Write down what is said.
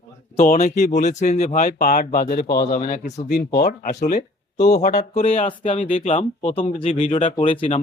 তো অনেকেই বলেছেন যে ভাই পাট বাজারে পাওয়া যাবে না কিছুদিন পর। আসলে তো হঠাৎ করে আজকে আমি দেখলাম, প্রথম যে ভিডিওটা করেছিলাম।